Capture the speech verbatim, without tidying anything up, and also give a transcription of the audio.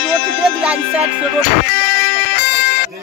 Road दे दिया, इस side से रोड।